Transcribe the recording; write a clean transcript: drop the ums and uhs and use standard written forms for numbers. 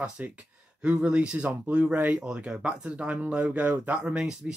Classic Who releases on Blu-ray or they go back to the diamond logo. That remains to be